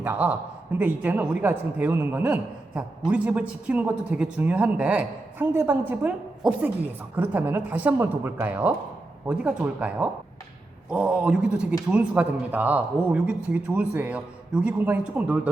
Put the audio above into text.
근데 이제는 우리가 지금 배우는 거는, 자, 우리 집을 지키는 것도 되게 중요한데 상대방 집을 없애기 위해서. 그렇다면 다시 한번 더 볼까요? 어디가 좋을까요? 여기도 되게 좋은 수가 됩니다. 오, 여기도 되게 좋은 수예요. 여기 공간이 조금